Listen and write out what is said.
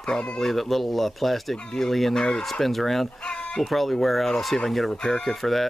Probably that little plastic dealie in there that spins around will probably wear out. I'll see if I can get a repair kit for that.